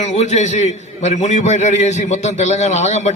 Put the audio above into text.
కూల్చేసి మరి మునిగిపోయేటట్టు చేసి మొత్తం తెలంగాణ ఆగం.